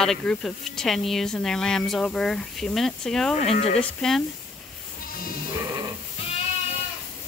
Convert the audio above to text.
A group of 10 ewes and their lambs over a few minutes ago into this pen.